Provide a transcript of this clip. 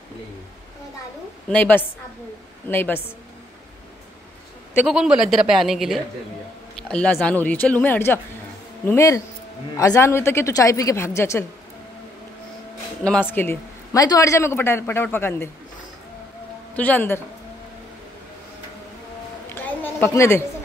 नहीं बस, नहीं बस। तेरे को कौन बोला तेरा पे आने के लिए? अल्लाह, अजान हो रही है। चल नुमेर, हट जा। नुमेर, अजान हुई तक कि तू चाय पी के भाग जा। चल नमाज के लिए। मैं तू हट जा, मेरे को फटाफट पकान दे। तुझे अंदर पकने दे।